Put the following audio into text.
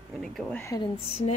I'm going to go ahead and snip.